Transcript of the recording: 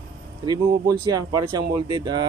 Removable siya, para siyang molded.